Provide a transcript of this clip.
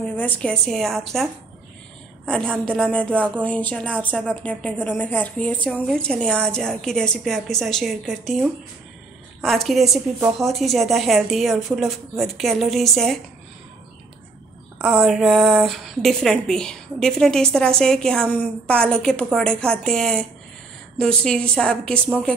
बस कैसे हैं आप सब? अल्हम्दुलिल्लाह मैं दुआ गो हूँ इंशाअल्लाह आप सब अपने अपने घरों में खैर खैरियत से होंगे। चलिए आज की रेसिपी आपके साथ शेयर करती हूँ। आज की रेसिपी बहुत ही ज़्यादा हेल्दी और full of calories है और डिफरेंट भी। डिफरेंट इस तरह से कि हम पालक के पकौड़े खाते हैं, दूसरी सब किस्मों के।